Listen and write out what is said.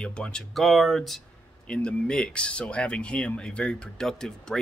A bunch of guards in the mix. So having him, a very productive